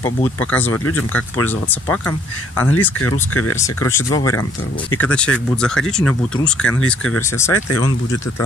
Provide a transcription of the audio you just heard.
Будет показывать людям, как пользоваться паком. Английская и русская версия. Короче, два варианта. Вот. И когда человек будет заходить, у него будет русская и английская версия сайта, и он будет это.